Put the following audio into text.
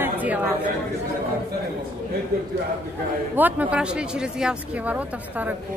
Дело. Вот мы прошли через Яффские ворота в старый